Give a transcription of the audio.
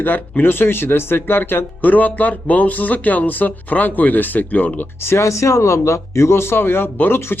Lider Milosevic'i desteklerken Hırvatlar bağımsızlık yanlısı Franco'yu destekliyordu. Siyasi anlamda Yugoslavya barut fıçısı.